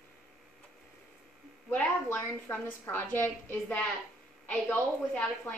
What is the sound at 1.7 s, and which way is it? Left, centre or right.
A woman's voice, left.